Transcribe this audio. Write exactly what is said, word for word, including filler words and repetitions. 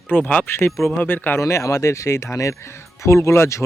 প্রভাব, সেই প্রভাবের কারণে আমাদের সেই ধানের ফুলগুলো ঝরে।